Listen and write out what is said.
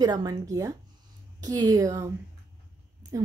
मेरा मन किया कि।